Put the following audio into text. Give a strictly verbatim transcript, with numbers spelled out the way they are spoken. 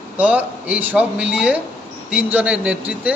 তো এই সব মিলিয়ে তিনজনের নেতৃত্বে।